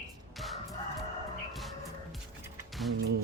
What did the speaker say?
ไม่มี